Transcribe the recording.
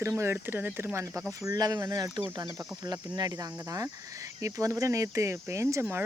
திரும்ப எடுத்துகிட்டு வந்து திரும்ப அந்த பக்கம் ஃபுல்லாகவே வந்து நட்டு விட்டோம். அந்த பக்கம் ஃபுல்லாக பின்னாடி தான், அங்கே தான். இப்போ வந்து பார்த்திங்கன்னா நேற்று பேஞ்ச மழை.